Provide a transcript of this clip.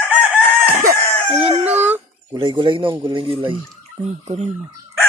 Ayun no. Gulay-gulay nong, gulay-gulay. Kunin mo.